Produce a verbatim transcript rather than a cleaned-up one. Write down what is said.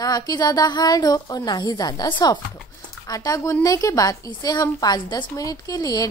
ना कि ज़्यादा हार्ड हो और ना ही ज़्यादा सॉफ्ट हो। आटा गूंदने के बाद इसे हम पाँच दस मिनट के लिए।